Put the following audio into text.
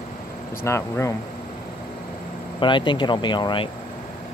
There's not room. But I think it'll be alright.